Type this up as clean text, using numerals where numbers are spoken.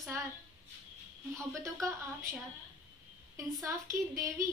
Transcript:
सार, मोहब्बतों का आबशार, इंसाफ की देवी।